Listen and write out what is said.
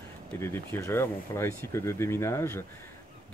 Et des dépiégeurs. On parlera ici que de déminage.